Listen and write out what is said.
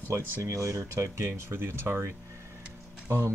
Flight Simulator type games for the Atari.